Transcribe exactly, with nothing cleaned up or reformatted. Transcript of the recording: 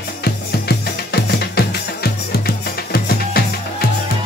(no speech)